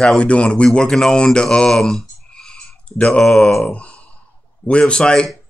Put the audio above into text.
How we doing? We working on the website.